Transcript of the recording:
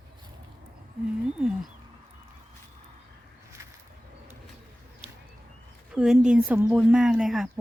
พื้นดินสมบูรณ์มากเลยค่ะ